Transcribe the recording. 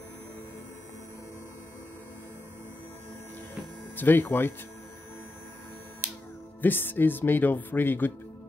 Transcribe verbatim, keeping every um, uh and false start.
It's very quiet. This is made of really good.